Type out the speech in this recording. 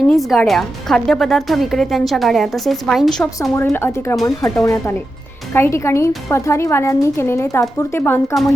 Chinese गाड्या, खाद्यपदार्थ विक्रेत्यांच्या गाड्या तसेच वाईन शॉप समोरील अतिक्रमण हटवण्यात आले. काही ठिकाणी पथारीवाल्यांनी केलेले तात्पुरते बांधकामही.